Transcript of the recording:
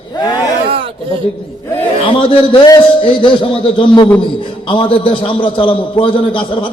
কথা ঠিক নেই? আমাদের দেশ, এই দেশ আমাদের জন্মভূমি, আমাদের দেশ আমরা চালাবো। প্রয়োজনে গাছের।